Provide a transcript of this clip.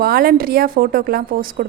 வாலண்டரியாக ஃபோட்டோக்கெலாம் post.